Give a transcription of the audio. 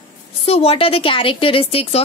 So what are the characteristics of